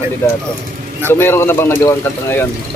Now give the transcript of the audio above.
Kandidato. So meron ka na bang nagawang kanta ngayon?